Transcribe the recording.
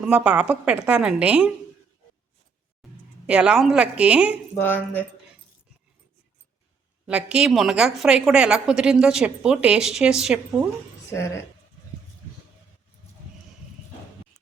మా పాపకు పెడతానండి. ఎలా ఉంది లక్కీ? బాగుంది. లక్కీ, మునగాకు ఫ్రై కూడా ఎలా కుదిరిందో చెప్పు, టేస్ట్ చేసి చెప్పు. సరే.